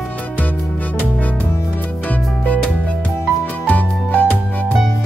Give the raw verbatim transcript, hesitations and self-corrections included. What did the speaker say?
(no speech)